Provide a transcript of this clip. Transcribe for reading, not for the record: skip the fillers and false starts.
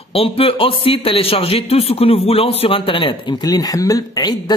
On peut aussi télécharger tout ce que nous voulons sur internet. يمكن لي نحمل عدة.